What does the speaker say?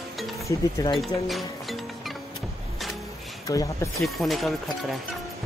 सीधी चढ़ाई चढ़नी है, तो यहाँ पे स्लिप होने का भी खतरा है।